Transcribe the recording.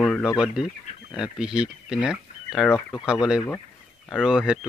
লগত দি পিহি পিনে তাৰ ৰসটো খুৱাব লাগিব। আৰু সেইটো।